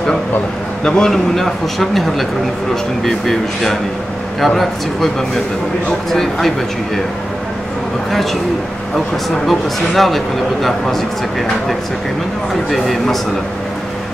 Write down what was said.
لە بۆ نمونە خۆ شەرت نیە هەر لە کڕین و فرۆشتن بێ ویژدانی. کابرا کچی خۆی بە مێرد دەدا، ئەو کچەی عەیبەکی هەیە، بە کاکی ئەو کەسە بەو کەسە ناڵێ کە لە بۆ داخوازی کچەکەی هاتێ، کچەکەی من ئەو عەیبەی هەیە مەسەلەن.